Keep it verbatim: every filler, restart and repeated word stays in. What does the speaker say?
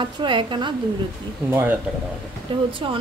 মাত্র এক আনা দুই রতি। নয় হাজার টাকা দাম আছে। এটা হচ্ছে।